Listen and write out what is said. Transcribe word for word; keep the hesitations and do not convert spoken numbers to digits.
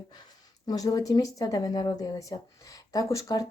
Можливо, ті місця, де ви народилися. Також карта.